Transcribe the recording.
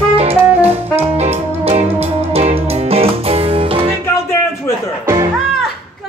Think I'll dance with her. Ah,